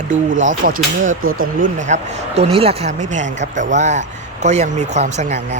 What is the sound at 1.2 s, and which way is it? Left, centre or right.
Speech, right.